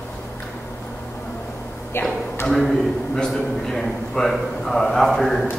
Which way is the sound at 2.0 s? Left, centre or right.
Left.